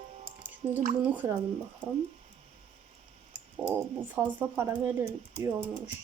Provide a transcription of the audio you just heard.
Şimdi bunu kıralım bakalım. O bu fazla para veriyormuş.